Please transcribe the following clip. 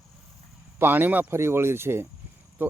પાણીમાં ફરી વળી છે. તો.